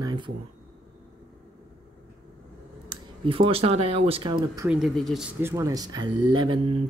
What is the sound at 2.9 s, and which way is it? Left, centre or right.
Speech, right.